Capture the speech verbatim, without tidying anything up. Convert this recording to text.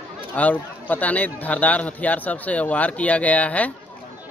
और पता नहीं धारदार हथियार सबसे वार किया गया है।